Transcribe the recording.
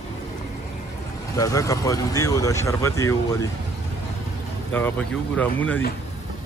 دا ځکه فالودې او دا شربت یې وولې، دغه پکې وګوره امونه دي.